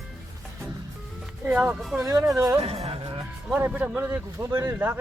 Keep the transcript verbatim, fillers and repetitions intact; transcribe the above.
એ આવા કકોડો લેવાના જ હોય. મારા બેટા મને તો એક ઊભો લાકડી.